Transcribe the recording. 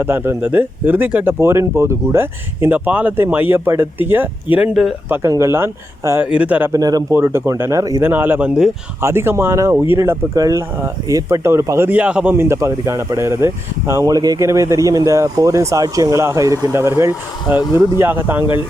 தான் இருந்தது. இறுதிக்கட்ட போரின் போது கூட இந்த பாலத்தை மையப்படுத்திய இரண்டு பக்கங்கள்தான் இரு தரப்பினரும் போரிட்டு கொண்டனர். இதனால் வந்து அதிகமான உயிரிழப்புகள் ஏற்பட்ட ஒரு பகுதியாகவும் இந்த பகுதி காணப்படுகிறது. உங்களுக்கு ஏற்கனவே தெரியும், இந்த போரின் சாட்சியங்களாக இருக்கின்றவர்கள் இறுதியாக தாங்கள்